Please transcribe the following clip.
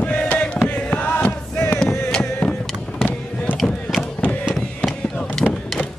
Suele quedarse y del suelo querido suele.